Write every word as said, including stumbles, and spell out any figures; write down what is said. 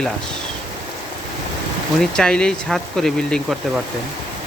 Glass. উনি চাইলেই ছাদ করে বিল্ডিং করতে পারতেন।